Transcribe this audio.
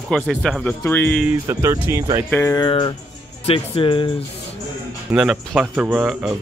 Of course, they still have the 3s, the 13s right there, 6s, and then a plethora of